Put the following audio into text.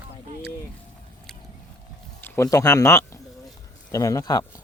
สบายดี ฝนตกห้ำเนาะ โดย จะแม่นมันครับ